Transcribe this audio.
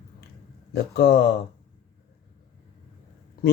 แล้วก็